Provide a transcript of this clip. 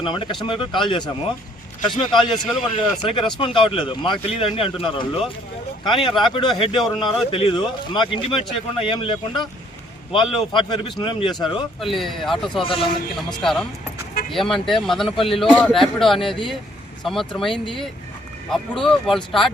అంటే కస్టమర్ కూడా కాల్ చేశాము. కస్టమర్ కాల్ చేసే వాళ్ళు సరిగ్గా రెస్పాండ్ కావట్లేదు. మాకు తెలియదండి అంటున్నారు వాళ్ళు. కానీ ర్యాపిడో హెడ్ ఎవరు ఉన్నారో తెలియదు. మాకు ఇంటిమేట్ చేయకుండా ఏం లేకుండా వాళ్ళు 45 రూపీస్ మినిమం చేశారు. మదనపల్లి ఆటో సోదరులందరికీ నమస్కారం. ఏమంటే మదనపల్లిలో ర్యాపిడో అనేది సంవత్సరం అయింది. అప్పుడు వాళ్ళు స్టార్ట్.